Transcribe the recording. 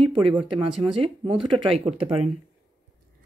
পরিবর্তে মাঝে মাঝে মধুটা ট্রাই করতে পারেন।